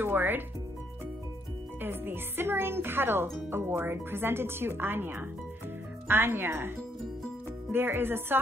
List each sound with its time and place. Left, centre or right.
0.0 s speech: right
1.8 s speech: right
7.7 s speech: right